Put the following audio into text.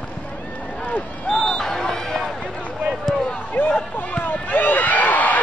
Beautiful, Will, beautiful!